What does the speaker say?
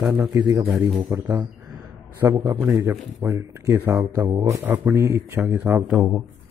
ना किसी का भारी हो करता, सबका अपने जब के हिसाब तै हो और अपनी इच्छा के हिसाब तै हो।